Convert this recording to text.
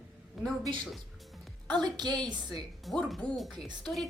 Не обійшлись б. Але кейси, воркбуки, сторі.